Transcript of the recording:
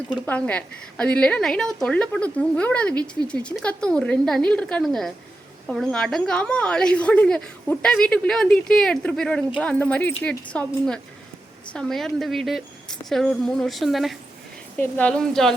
கொடுப்பாங்க. அது இல்லைன்னா நைனாவை தொல்லை பண்ண தூங்கவே விடாது. வீச்சு வீச்சு வீச்சுன்னு கத்தும். ஒரு 2 அணில் இருக்கானுங்க, அவனுங்க அடங்காமல் அலைவானுங்க. விட்டா வீட்டுக்குள்ளேயே வந்து இட்லியை எடுத்துகிட்டு போயிடுவானுங்க போல. அந்த மாதிரி இட்லி எடுத்து சாப்பிடுங்க. செம்மையாக இருந்த வீடு. சரி, ஒரு 3 வருஷம் தானே இருந்தாலும் ஜாலி.